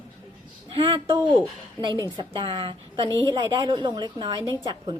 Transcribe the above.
5 ตู้ใน 1 สัปดาห์ ตอนนี้รายได้ลดลงเล็กน้อยเนื่องจากผล